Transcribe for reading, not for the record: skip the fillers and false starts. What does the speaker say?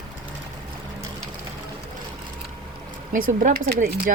May sobra pa sa gali dya.